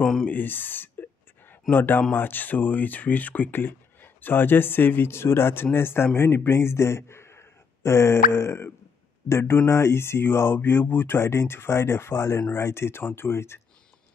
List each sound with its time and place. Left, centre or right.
0.0 s speech: centre
0.3 s speech: left